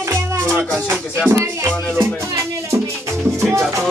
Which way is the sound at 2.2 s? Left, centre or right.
Right.